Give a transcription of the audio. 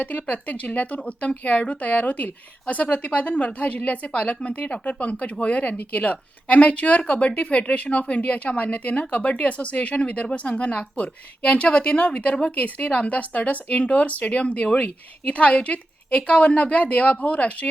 प्रत्येक जिल्ह्यातून उत्तम खेळाडू तयार होतील, असं प्रतिपादन वर्धा जिल्ह्याचे पालकमंत्री डॉ. पंकज भोयर यांनी केलं. Amateur kabaddi federation of इंडियाच्या मान्यतेनं कबड्डी असोसिएशन विदर्भ संघ नागपूर यांच्या वतीनं विदर्भ केसरी रामदास तडस इनडोअर स्टेडियम, देवळी इथं आयोजित 51व्या देवाभाऊ राष्ट्रीय.